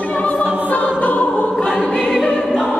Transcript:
Саду калина.